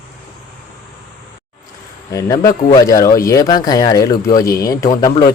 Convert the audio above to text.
နံပါတ်9ကကြတော့ရဲဖမ်းခံရတယ်လို့ပြောချင်ရင် ဒွန်တမ်ပလော့။